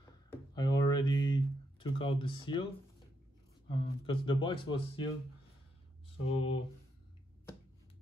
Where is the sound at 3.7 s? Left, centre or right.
Centre.